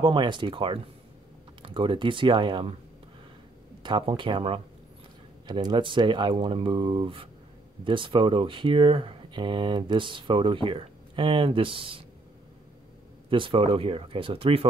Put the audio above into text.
On my SD card, go to DCIM, tap on camera, and then let's say I want to move this photo here and this photo here and this photo here. Okay, so three